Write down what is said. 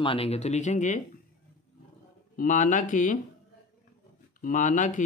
मानेंगे। तो लिखेंगे माना कि।